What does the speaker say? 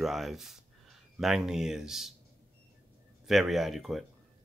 Drive. Magni is very adequate.